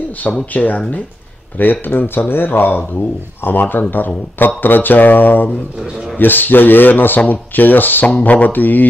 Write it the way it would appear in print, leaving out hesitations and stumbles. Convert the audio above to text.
సముచ్చయాన్ని ప్రయత్నించనే రాదు. ఆ మాట అంటారు. తత్ర చ యస్య ఏన సముచ్చయ సంభవతి.